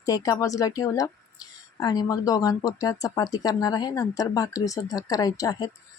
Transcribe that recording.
ते एका बाजूला ठेवलं आणि मग दोघांपुरत्या चपाती करणार आहे. नंतर भाकरीसुद्धा करायच्या आहेत.